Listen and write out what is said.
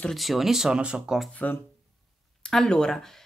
Istruzioni sono Sock Off. Allora,